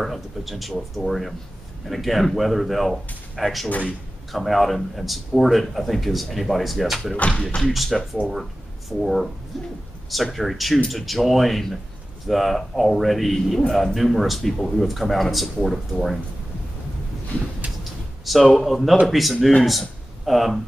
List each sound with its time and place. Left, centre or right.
0.0 s speech: centre
7.2 s speech: left
7.6 s speech: centre
17.3 s a sound: left
18.2 s speech: centre